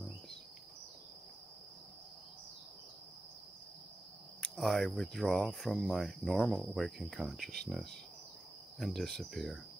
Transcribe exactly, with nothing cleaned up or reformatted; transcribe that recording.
I withdraw from my normal waking consciousness and disappear.